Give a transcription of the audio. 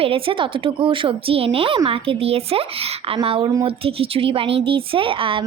পেরেছে ততটুকু সবজি এনে মাকে দিয়েছে, আর মা ওর মধ্যে খিচুড়ি বানিয়ে দিয়েছে। আর।